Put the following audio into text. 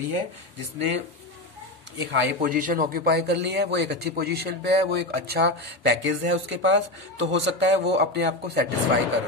है जिसने एक high position occupy कर ली है, वो एक अच्छी पोजीशन पे है, वो एक अच्छा पैकेज है उसके पास, तो हो सकता है वो अपने आप को सेटिस्फाई कर।